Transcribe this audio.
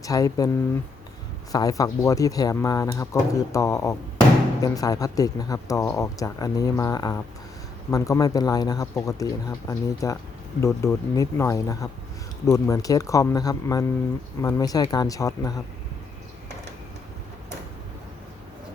ใช้เป็น สายฝักบัวที่แถมมานะครับ ก็คือต่อออกเป็นสายพลาสติกนะครับ ต่อออกจากอันนี้มาอาบ มันก็ไม่เป็นไรนะครับ ปกตินะครับ อันนี้จะดูดนิดหน่อยนะครับ ดูดเหมือนเคสคอมนะครับ มันไม่ใช่การช็อตนะครับ